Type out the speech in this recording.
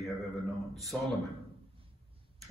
Have ever known, Solomon.